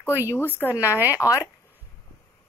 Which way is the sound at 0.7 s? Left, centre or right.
Right.